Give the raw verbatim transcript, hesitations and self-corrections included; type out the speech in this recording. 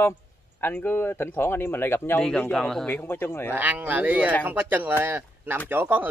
Anh cứ thỉnh thoảng anh em mình lại gặp nhau, đi gần gần công việc không có chân này. Là ăn là đi không có chân là nằm chỗ có người.